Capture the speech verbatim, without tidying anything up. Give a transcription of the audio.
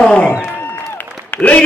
Ladies